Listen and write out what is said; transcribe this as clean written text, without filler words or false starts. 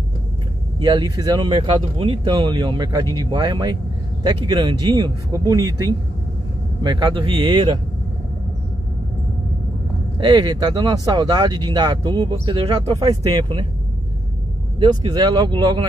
E ali fizeram um mercado bonitão ali, ó. Um mercadinho de bairro, mas até que grandinho. Ficou bonito, hein? Mercado Vieira. Ei, gente, tá dando uma saudade de Indaiatuba. Quer dizer, eu já tô faz tempo, né? Deus quiser, logo logo.